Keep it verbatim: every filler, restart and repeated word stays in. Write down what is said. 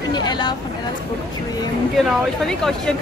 Ich bin die Ella von Ella's Book Dream. Genau, ich verlinke euch ihren